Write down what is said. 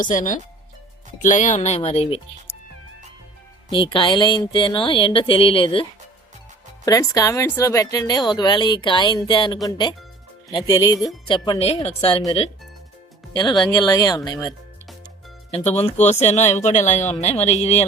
కోసాను, ఇట్లాగే ఉన్నాయి. మరి ఇవి ఈ కాయలు ఇంతేనో ఏంటో తెలియలేదు. ఫ్రెండ్స్ కామెంట్స్లో పెట్టండి, ఒకవేళ ఈ కాయ ఇంతే అనుకుంటే, నాకు తెలియదు, చెప్పండి ఒకసారి మీరు. నేను రంగు ఇలాగే ఉన్నాయి. మరి ఇంతకుముందు కోసాను, అవి కూడా ఇలాగే ఉన్నాయి. మరి ఇది.